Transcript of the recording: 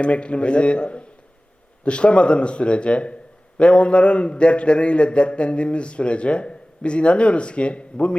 Emeklimizi dışlamadığımız sürece ve onların dertleriyle dertlendiğimiz sürece biz inanıyoruz ki bu